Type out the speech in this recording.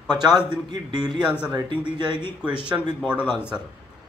50 दिन की daily answer writing दी जाएगी, question with model answer.